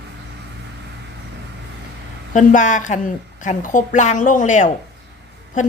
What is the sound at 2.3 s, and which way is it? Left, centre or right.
A woman's voice, left.